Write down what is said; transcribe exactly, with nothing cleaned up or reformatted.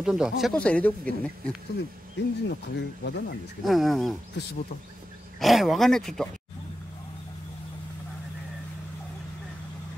ほとんど車高差入れておくけどね。そのエンジンのかけ方なんですけど、うんうんうん、プッシュボタン。えー、わかんない、ちょっと。